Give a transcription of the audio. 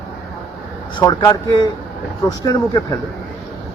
সরকারকে প্রশ্নের মুখে ফেলে।